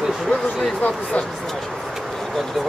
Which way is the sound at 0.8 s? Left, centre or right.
Left.